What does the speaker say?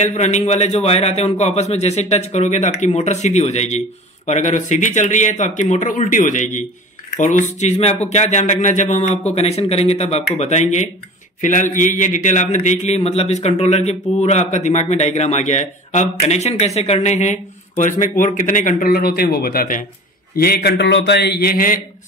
Self running वाले जो wire आते हैं उनको आपस में जैसे टच करोगे तो आपकी मोटर सीधी हो जाएगी, और अगर वो सीधी चल रही है तो आपकी मोटर उल्टी हो जाएगी। और उस चीज में आपको क्या ध्यान रखना है, जब हम आपको कनेक्शन करेंगे तब आपको बताएंगे। फिलहाल ये डिटेल आपने देख ली, मतलब इस कंट्रोलर के पूरा आपका दिमाग में डायग्राम आ गया है। अब कनेक्शन कैसे करने हैं और इसमें और कितने कंट्रोलर होते हैं वो बताते हैं। ये कंट्रोलर होता है, ये है।